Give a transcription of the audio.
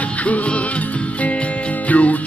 Could. You.